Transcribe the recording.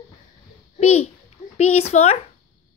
P. P is for?